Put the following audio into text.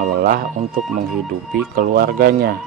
Lelah untuk menghidupi keluarganya.